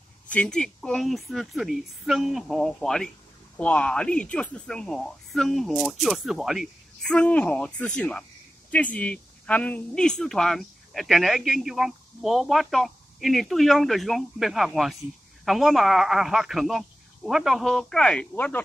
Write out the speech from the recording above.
甚至公司治理、生活法律，法律就是生活，生活就是法律，生活资讯网，这是含律师团定定咧研究讲，无法度，因为对方就是讲欲拍官司，含我嘛啊发劝讲，有法度和解，有法度。